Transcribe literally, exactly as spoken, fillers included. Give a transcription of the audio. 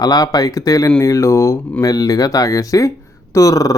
అలా పైకి తేలిన నీళ్లు మెల్లిగా తాగేసి తుర్ర.